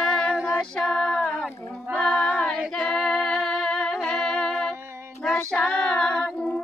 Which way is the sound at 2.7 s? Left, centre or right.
Centre.